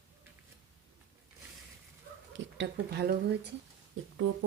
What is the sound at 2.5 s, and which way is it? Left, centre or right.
Speech, right.